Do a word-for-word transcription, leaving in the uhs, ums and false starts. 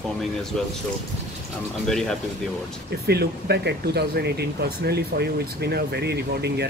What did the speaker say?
Performing as well. So I'm, I'm very happy with the awards. If we look back at two thousand eighteen, personally for you, it's been a very rewarding year.